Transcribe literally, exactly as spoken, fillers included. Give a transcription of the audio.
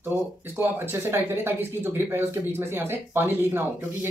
तो इसको आप अच्छे से टाइट करें ताकि इसकी जो ग्रिप है उसके बीच में से यहाँ से पानी लीक ना हो, क्योंकि ये।